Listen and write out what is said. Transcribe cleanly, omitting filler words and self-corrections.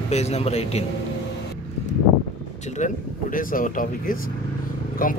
Page number 18. Children, today's our topic is compound.